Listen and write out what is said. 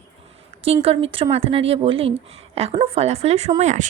কিঙ্কর মিত্র মাথা নাড়িয়ে বললেন, এখনও ফলাফলের সময় আসে।